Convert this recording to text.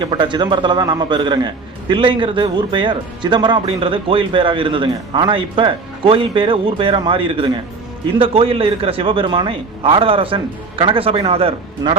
சிதம்பரத்தில் தான் நாம இப்போ இருக்கிறோங்க. தில்லைங்கிறது ஊர் பெயர், சிதம்பரம் அப்படின்றது கோயில் பெயராக இருந்ததுங்க. ஆனால் இப்போ கோயில் பேரு ஊர் பெயராக மாறி இருக்குதுங்க. இந்த கோயிலில் இருக்கிற சிவபெருமானை ஆடலரசன், கனகசபைநாதர்,